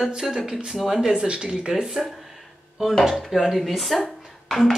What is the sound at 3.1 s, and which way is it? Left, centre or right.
Speech, centre.